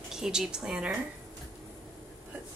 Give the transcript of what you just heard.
KG Planner. Put